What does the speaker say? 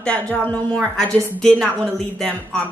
That job no more. I just did not want to leave them on